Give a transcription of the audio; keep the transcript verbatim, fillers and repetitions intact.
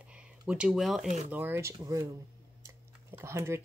Would do well in a large room, like a hundred.